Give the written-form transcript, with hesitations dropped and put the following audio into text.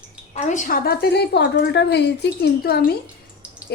আমি সাদা তেলেই পটলটা ভেজেছি, কিন্তু আমি